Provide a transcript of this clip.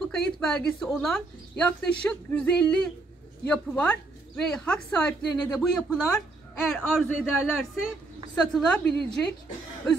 Kayıt belgesi olan yaklaşık 150 yapı var ve hak sahiplerine de bu yapılar eğer arzu ederlerse satılabilecek.